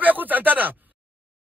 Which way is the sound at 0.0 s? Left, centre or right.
Right.